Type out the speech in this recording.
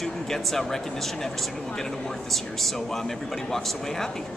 Student gets recognition, every student will get an award this year, so everybody walks away happy.